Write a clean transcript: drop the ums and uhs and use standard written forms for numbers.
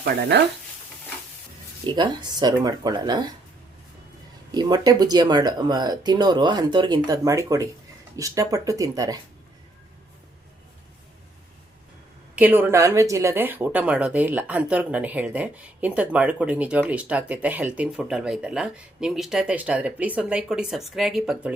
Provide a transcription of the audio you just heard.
ಮಾಡೋಣ. ಈಗ ಸರ್ವ್ ಮಾಡ್ಕೊಳ್ಳೋಣ. ಈ ಮೊಟ್ಟೆ ಭುಜಿಯ ತಿನ್ನೋರು ಅಂಥವ್ರಿಗೆ ಇಂಥದ್ದು ಮಾಡಿಕೊಡಿ, ಇಷ್ಟಪಟ್ಟು ತಿಂತಾರೆ. ಕೆಲವರು ನಾನ್ ವೆಜ್ ಇಲ್ಲದೆ ಊಟ ಮಾಡೋದೇ ಇಲ್ಲ, ಅಂಥವ್ರಿಗೆ ನಾನು ಹೇಳಿದೆ ಇಂಥದ್ದು ಮಾಡಿಕೊಡಿ, ನಿಜವಾಗ್ಲೂ ಇಷ್ಟ ಆಗ್ತೈತೆ. ಹೆಲ್ತಿನ ಫುಡ್ ಅಲ್ವಾ ಇದೆಲ್ಲ. ನಿಮ್ಗೆ ಇಷ್ಟ ಆಯ್ತಾ? ಇಷ್ಟ ಆದರೆ ಪ್ಲೀಸ್ ಒಂದು ಲೈಕ್ ಕೊಡಿ, ಸಬ್ಸ್ಕ್ರೈಬ್ ಆಗಿ ಪಕ್ಕದೊಳಗೆ.